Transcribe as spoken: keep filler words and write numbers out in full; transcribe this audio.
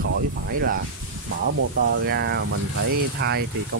Khỏi phải là mở motor ra mình phải thay thì công.